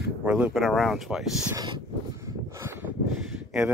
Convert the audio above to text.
We're looping around twice. And